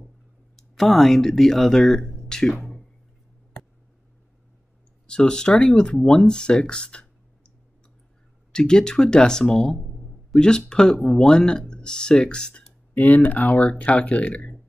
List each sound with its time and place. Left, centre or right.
0.6 s speech: centre
5.0 s speech: centre
8.5 s speech: centre
12.9 s speech: left